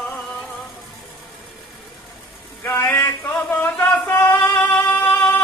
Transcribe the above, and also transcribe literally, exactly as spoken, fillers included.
ଗାଏ ତବ ଯଶ।